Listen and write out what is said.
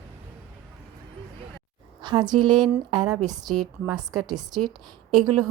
Haji Lane, Arab Street, Muscat Street এগুলো।